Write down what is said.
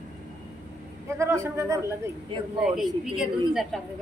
ये तो रोशन का घर लग गई। एक और सी पी के दूध।